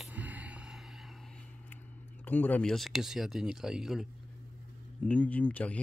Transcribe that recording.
동그라미 6개 써야 되니까 이걸 눈짐작.